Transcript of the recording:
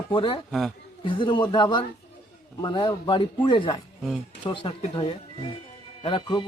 পরে কিছুদিনের মধ্যে আবার মানে বাড়ি পুড়ে যায়, শর্ট সার্কিট হয়ে। এরা খুব।